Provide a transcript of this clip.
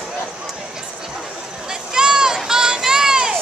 Let's go, Tommy!